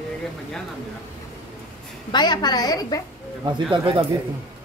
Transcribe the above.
Mañana, mira. Vaya para Eric, ve. Así tal vez aquí.